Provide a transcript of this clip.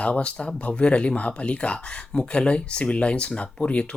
वाजता भव्य रॅली महापालिका मुख्यालय, सिव्हिल लाईन्स, नागपूर येथून.